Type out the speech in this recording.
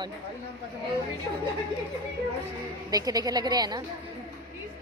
देखे देखे लग रहे हैं ना।